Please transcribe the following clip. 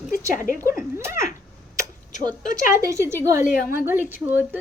চাঁদের কোন ছোট্ট চাঁদ এসেছে গলে, আমার গলে ছোট্ট।